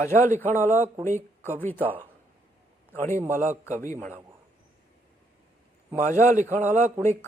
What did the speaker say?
माझ्या लिखाणाला कुणी कविता आणि मला कवी म्हणावं. माझ्या लिखाणाला कुणी.